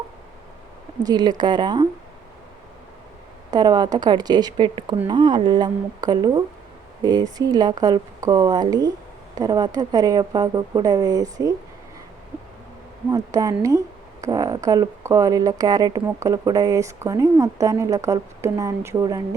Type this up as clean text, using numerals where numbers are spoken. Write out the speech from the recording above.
జీలకర్ర, తర్వాత కట్ చేసి పెట్టుకున్న అల్లం ముక్కలు వేసి ఇలా కలుపుకోవాలి. తర్వాత కరివేపాకు కూడా వేసి మొత్తాన్ని కలుపుకోవాలి. ఇలా క్యారెట్ ముక్కలు కూడా వేసుకొని మొత్తాన్ని ఇలా కలుపుతున్నాను చూడండి.